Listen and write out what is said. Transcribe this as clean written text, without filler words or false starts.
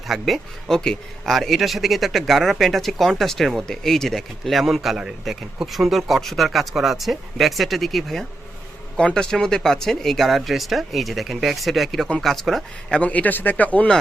থাকবে। ওকে, আর এটার সাথে কিন্তু একটা গারারা প্যান্ট আছে কন্ট্রাস্টের মধ্যে। এই যে দেখেন লেমন কালারের, দেখেন খুব সুন্দর কটসুতার কাজ করা আছে। ব্যাক সাইডটা দেখি ভাইয়া, কন্ট্রাস্টের মধ্যে পাচ্ছেন এই গারার ড্রেসটা। এই যে দেখেন ব্যাক সাইডে একই রকম কাজ করা, এবং এটার সাথে একটা ওড়না।